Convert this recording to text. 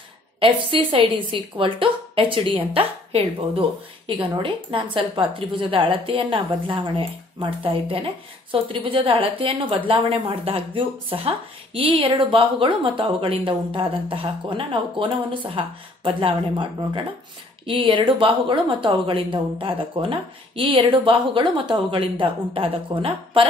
FC side is equal to HD ಅಂತ ಹೇಳ್ಬೋದು. ಈಗ ನೋಡಿ, ನಾನು ಸ್ವಲ್ಪ ತ್ರಿಭುಜದ ಅಳತೆಯನ್ನ ಬದಲಾವಣೆ ಮಾಡ್ತಾ ಇದ್ದೇನೆ. ಸೊ ತ್ರಿಭುಜದ ಅಳತೆಯನ್ನು ಬದಲಾವಣೆ ಮಾಡಿದಾಗ್ಯೂ ಸಹ ಈ ಎರಡು ಬಾಹುಗಳು ಮತ್ತು ಅವುಗಳಿಂದ ಉಂಟಾದಂತಹ ಕೋನ, ನಾವು ಕೋನವನ್ನು ಸಹ ಬದಲಾವಣೆ ಮಾಡಿ ನೋಡೋಣ. ಈ ಎರಡು ಬಾಹುಗಳು ಮತ್ತು ಅವುಗಳಿಂದ ಉಂಟಾದ ಕೋನ, ಈ ಎರಡು ಬಾಹುಗಳು ಮತ್ತು ಅವುಗಳಿಂದ ಉಂಟಾದ ಕೋನ.